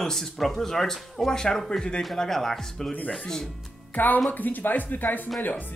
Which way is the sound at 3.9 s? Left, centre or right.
Left.